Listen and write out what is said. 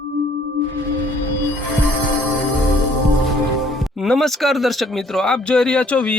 નમસ્કાર દર્શક મિત્રો, આપ જોઈ રહ્યા છો.